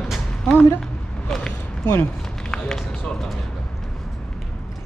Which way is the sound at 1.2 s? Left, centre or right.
Centre.